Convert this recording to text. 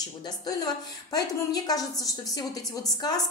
Достойного. Поэтому мне кажется, что все вот эти вот сказки,